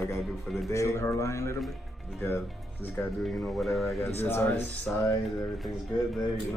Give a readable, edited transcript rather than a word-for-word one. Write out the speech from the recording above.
I gotta do for the day. Show her line a little bit. Just gotta do, you know, whatever I gotta do. It's already size, everything's good there, you know.